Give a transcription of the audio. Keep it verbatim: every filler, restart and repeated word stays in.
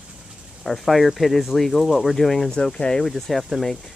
Our fire pit is legal. What we're doing is okay. We just have to make